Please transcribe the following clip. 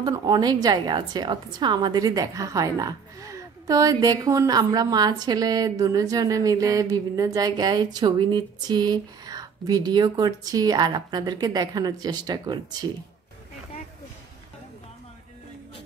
মতন অনেক জায়গা আছে, অথচ আমাদেরই দেখা হয় না। তো দেখুন, আমরা মা ছেলে দুজনে মিলে বিভিন্ন জায়গায় ছবি নিচ্ছি, ভিডিও করছি আর আপনাদেরকে দেখানোর চেষ্টা করছি।